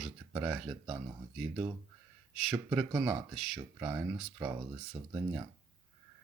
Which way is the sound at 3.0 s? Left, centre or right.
Centre.